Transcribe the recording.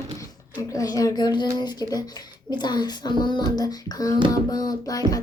Arkadaşlar, gördüğünüz gibi bir tanesi tamamlandı. Kanalıma abone olup like.